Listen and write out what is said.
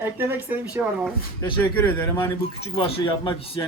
Eklemek istediğin bir şey var mı abi? Teşekkür ederim. Hani bu küçük başı yapmak isteyen.